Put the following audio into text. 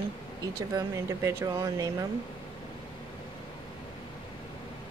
Each of them individual and name them.